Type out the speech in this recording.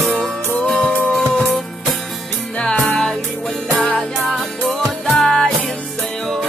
Binaliwala niya ako dahil sa'yo.